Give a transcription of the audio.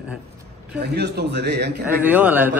ད་ཉོས་གཏོང་ཟེར་རེ་ཡང་ཁྱེད་ཡོང་ལ།